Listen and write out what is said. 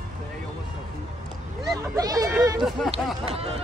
Hey, yo, what's up?